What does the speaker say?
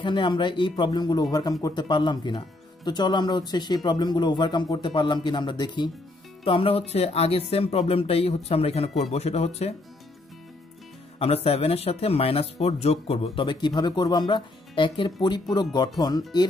এখানে আমরা এই প্রবলেমগুলো ওভারকাম করতে পারলাম কিনা। তো চলো আমরা হচ্ছে সেই প্রবলেমগুলো ওভারকাম করতে পারলাম কিনা আমরা দেখি। তো আমরা হচ্ছে আগে সেম প্রবলেমটাই হচ্ছে আমরা এখানে করব, সেটা হচ্ছে আমরা 7-এর সাথে -4 যোগ করব। তবে কিভাবে করব আমরা, একের পরিপূরক গঠন এর।